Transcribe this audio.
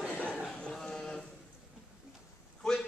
Quit.